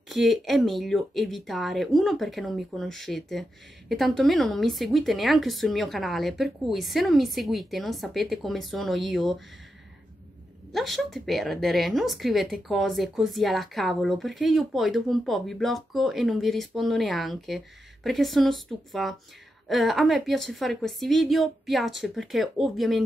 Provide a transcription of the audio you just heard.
Che è meglio evitare. Uno, perché non mi conoscete e tantomeno non mi seguite neanche sul mio canale, per cui se non mi seguite e non sapete come sono io, lasciate perdere, non scrivete cose così alla cavolo, perché io poi dopo un po' vi blocco e non vi rispondo neanche, perché sono stufa. A me piace fare questi video, piace perché ovviamente